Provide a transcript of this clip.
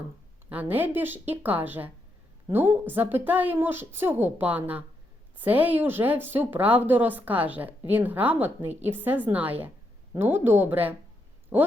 А небіж і каже: "Ну, запитаємо ж цього пана. Цей уже всю правду розкаже, він грамотний і все знає". Ну, добре.